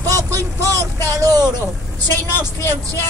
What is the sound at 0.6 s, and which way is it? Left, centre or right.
Speech, right.